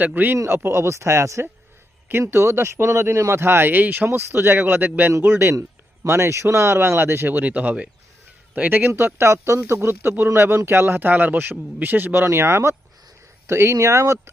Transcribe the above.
Green অবস্থায় আছে, কিন্তু 10-15 দিনের মাথায় এই সমস্ত জায়গাগুলো দেখবেন গোল্ডেন, মানে সোনার বাংলাদেশে পরিণত হবে। তো এটা কিন্তু একটা অত্যন্ত গুরুত্বপূর্ণ এবং কি আল্লাহ তাআলার বিশেষ বড় নিয়ামত। তো এই নিয়ামত।